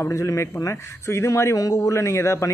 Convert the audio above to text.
அப்படின்னு சொல்லி மேக் பண்ணேன். ஸோ இது மாதிரி உங்கள் ஊரில் நீங்கள் எதாவது பண்ணி.